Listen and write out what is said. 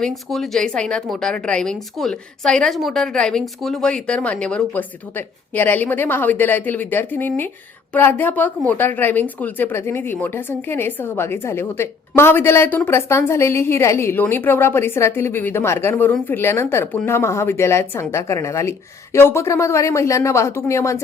School, Jai Sainath motor driving school, Sairaj motor driving school व इतर मान्यवर उपस्थित होते. या रॅलीमध्ये महाविद्यालयातील विद्यार्थिनींनी, प्राध्यापक, मोटार ड्रायव्हिंग स्कूलचे प्रतिनिधी मोठ्या संख्येने सहभागी झाले होते. महाविद्यालयातून प्रस्थान झालेली ही रॅली लोणी प्रवरा परिसरातील विविध मार्गांवरून फिरल्यानंतर पुन्हा महाविद्यालयात सांगता करण्यात आली. या उपक्रमाद्वारे महिलांना वाहतूक नियमांचे